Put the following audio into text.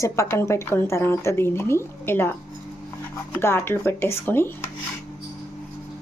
పక్కన పెట్టుకున్న తర్వాత దీనిని ఇలా ఘాట్లు పెట్టేసుకొని.